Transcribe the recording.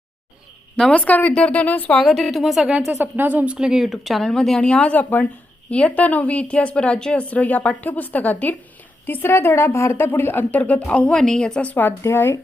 नमस्कार विद्यार्थ्यांनो, स्वागत आहे तुम्हा सगळ्यांचं सपनाज होमस्कूलिंग यूट्यूब चॅनलमध्ये. आणि आज आपण इयत्ता 9वी इतिहास व राज्यशास्त्र या पाठ्यपुस्तकातील तिसरा धडा भारतापुढील अंतर्गत आव्हाने याचा स्वाध्याय.